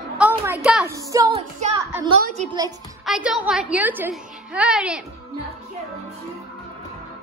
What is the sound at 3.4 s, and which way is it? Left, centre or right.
Child singing, centre.